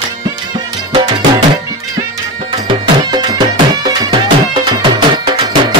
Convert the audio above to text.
(no speech)